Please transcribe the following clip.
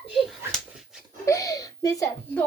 Neyse.